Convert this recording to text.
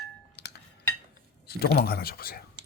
조그만 거 하나 줘보세요.